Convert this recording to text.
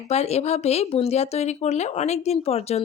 একবার এভাবে বুন্দিয়া তৈরি করলে অনেক দিন পর্যন্ত।